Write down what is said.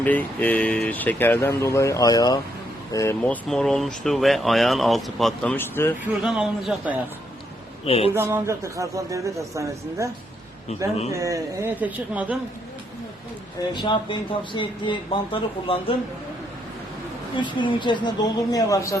Bey şekerden dolayı ayağı mosmor olmuştu ve ayağın altı patlamıştı. Şuradan alınacak ayak. Evet. Buradan alınacaktı Kartal Devlet Hastanesi'nde. Ben heyete çıkmadım. Şahap Bey'in tavsiye ettiği bantları kullandım. 3 günün içerisinde doldurmaya başladım.